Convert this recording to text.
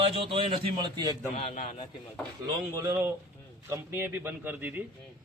જો તો એ નથી મળતી એકદમ. ના ના, નથી મળતી. લોંગ બોલેરો કંપનીએ બી બંધ કરી દીધી.